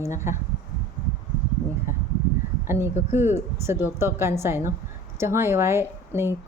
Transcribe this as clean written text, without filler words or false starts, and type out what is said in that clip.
นี่นะคะ นี่ค่ะ อันนี้ก็คือสะดวกต่อการใส่เนาะ จะห้อยไว้ใน